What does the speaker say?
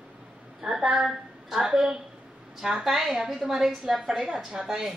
छाता, छाते। छाताएं, अभी तुम्हारे एक स्लैब पड़ेगा, छाताएं।